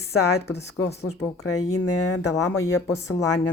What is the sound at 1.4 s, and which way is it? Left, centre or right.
Speech, left.